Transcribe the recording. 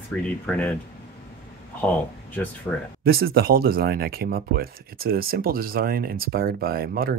3D printed hull just for it. This is the hull design I came up with. It's a simple design inspired by modern